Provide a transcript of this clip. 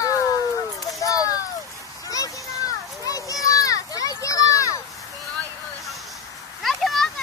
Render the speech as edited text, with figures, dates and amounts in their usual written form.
Take it off! Take it off! Take it off! Knock him off.